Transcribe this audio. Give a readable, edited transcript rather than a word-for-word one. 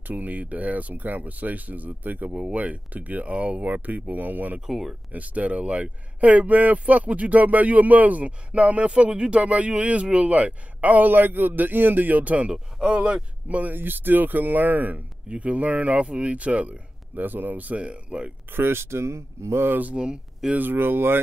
Two need to have some conversations and think of a way to get all of our people on one accord. Instead of like, hey man, fuck what you talking about, you a Muslim. Nah man, fuck what you talking about, you an Israelite. I don't like the end of your tunnel. I don't like, you still can learn. You can learn off of each other. That's what I'm saying. Like Christian, Muslim, Israelite.